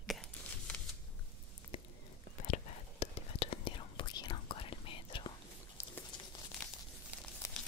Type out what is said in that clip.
Ok, perfetto, ti faccio sentire un pochino ancora il metro.